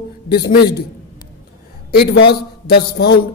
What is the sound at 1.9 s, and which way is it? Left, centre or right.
Speech, left.